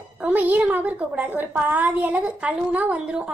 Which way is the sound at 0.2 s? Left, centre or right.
Centre.